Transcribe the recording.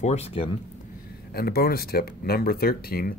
Foreskin. And a bonus tip, number 13.